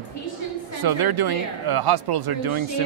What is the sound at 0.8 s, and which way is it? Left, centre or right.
Speech, right.